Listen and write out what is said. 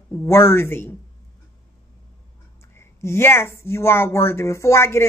Worthy. Yes, you are worthy. Before I get